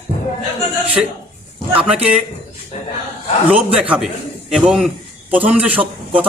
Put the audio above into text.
সে আপনাকে লোভ দেখাবে এবং প্রথম যে কথা।